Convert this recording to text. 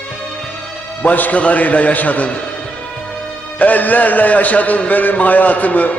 Başkalarıyla yaşadın. Ellerle yaşadın benim hayatımı.